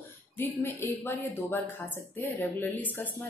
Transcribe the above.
Week में एक बार या दो बार खा सकते हैं, रेगुलरली इसका इस्तेमाल।